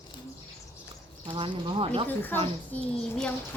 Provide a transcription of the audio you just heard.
ตะวันนี่บ่ฮอด อันนี้คือข้าวจี่เวียง